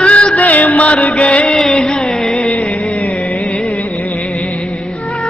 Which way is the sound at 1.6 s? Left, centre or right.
Centre.